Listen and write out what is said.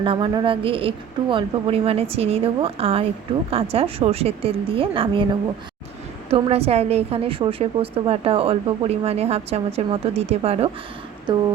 নামানোর আগে একটু অল্প পরিমাণে চিনি দেবো আর একটু কাঁচা সর্ষের তেল দিয়ে নামিয়ে নেবো। তোমরা চাইলে এখানে সর্ষে পোস্ত বাটা অল্প পরিমাণে হাফ চামচের মতো দিতে পারো। তো।